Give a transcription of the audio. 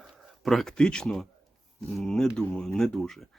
Практично не думаю, не дуже.